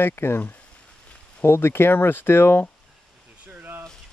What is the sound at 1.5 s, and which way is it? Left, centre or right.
Speech, left.